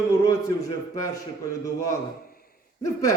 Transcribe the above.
Році вже вперше колядували. Не вперше.